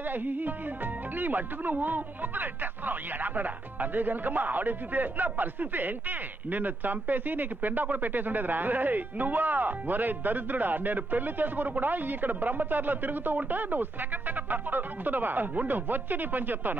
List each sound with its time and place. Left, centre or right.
0.0 s music: right
1.1 s speech: right